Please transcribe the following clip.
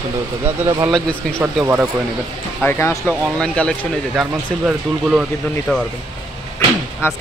সুন্দর হতো। যাদের ভালো লাগবে স্ক্রিনশট দিয়ে অর্ডার করে নেবেন। আর এখানে আসলে অনলাইন কালেকশন, এই যে জার্মান সিলভার দুলগুলো কিন্তু নিতে পারবেন। আজকে।